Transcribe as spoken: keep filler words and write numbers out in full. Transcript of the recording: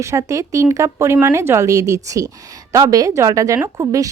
সাথে তিন কাপ পরিমাণে জল দিয়ে দিচ্ছি, তবে জলটা যেন খুব বেশি।